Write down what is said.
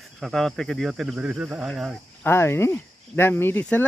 රටාවත් එක්ක ජීවත් වෙන්න බැරි නිසා තමයි ආවේ. ආවේ නේ. දැන් මීට ඉස්සෙල්ලා.